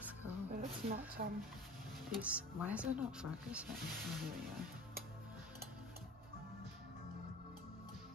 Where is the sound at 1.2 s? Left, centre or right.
Right.